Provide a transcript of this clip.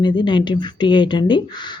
అనేది 1958 అండి.